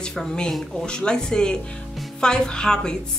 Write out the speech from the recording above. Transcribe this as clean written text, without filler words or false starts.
From me, or should I say 5 habits.